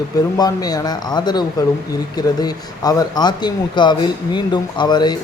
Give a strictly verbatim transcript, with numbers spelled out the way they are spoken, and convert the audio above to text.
பெரும்பான்மையான ஆதரவுகளும் இருக்கிறது. அவர் அதிமுகவில் மீண்டும் அவரை.